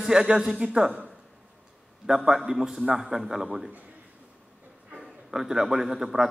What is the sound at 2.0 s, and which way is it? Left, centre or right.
A man's voice, centre.